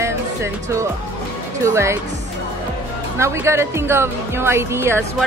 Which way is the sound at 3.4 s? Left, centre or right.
Centre.